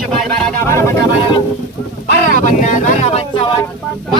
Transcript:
5, 12, 10, 12, 15, 12, 20, 12, 50, 12, 55.